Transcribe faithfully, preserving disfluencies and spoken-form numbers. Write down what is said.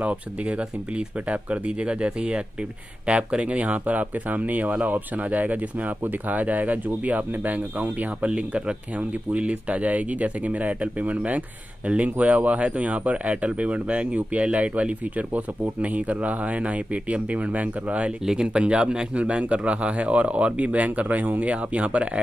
Option दिखेगा, simply इस पर टैप कर दीजिएगा। जैसे ही एक्टिव टैप करेंगे यहाँ पर आपके सामने ये वाला ऑप्शन आ जाएगा जिसमें आपको दिखाया जाएगा जो भी आपने बैंक अकाउंट यहाँ पर लिंक कर रखे हैं उनकी पूरी लिस्ट आ जाएगी। जैसे कि मेरा Airtel payment bank link होया हुआ है तो यहाँ पर Airtel payment bank U P I lite वाली फीचर को सपोर्ट नहीं कर रहा है, ना ही Paytm payment bank कर रहा है, लेकिन पंजाब नेशनल बैंक कर रहा है और और भी बैंक कर रहे होंगे। आप यहाँ पर।